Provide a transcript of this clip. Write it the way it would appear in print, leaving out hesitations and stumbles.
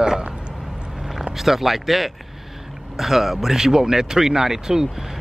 Stuff like that. But if you want that 392,